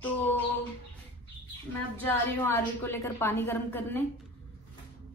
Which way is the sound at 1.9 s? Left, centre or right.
Centre.